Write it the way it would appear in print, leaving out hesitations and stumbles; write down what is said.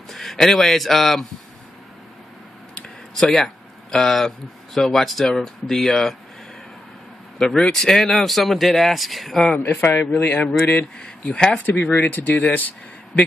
Anyways, so yeah, so watch the root, and someone did ask if I really am rooted. You have to be rooted to do this.